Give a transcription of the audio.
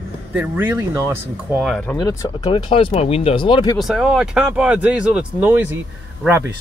They're really nice and quiet. I'm going to close my windows. A lot of people say, oh, I can't buy a diesel, it's noisy. Rubbish.